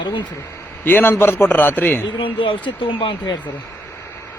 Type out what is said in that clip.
Nargund sir. ಏನಂತ ಬರ್ದು ಕೊಟ್ರ ರಾತ್ರಿ? ಇದ್ರೊಂದು ಔಷಧ ತಗೊಂಬಾ ಅಂತ ಹೇಳಿ ಸರ್.